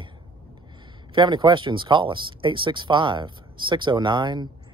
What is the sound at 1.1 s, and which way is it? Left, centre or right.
Speech, centre.